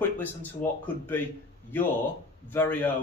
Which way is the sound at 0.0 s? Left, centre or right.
Centre.